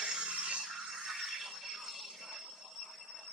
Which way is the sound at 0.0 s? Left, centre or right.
Right.